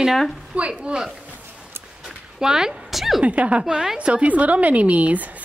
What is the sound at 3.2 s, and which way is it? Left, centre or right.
A woman's voice, right.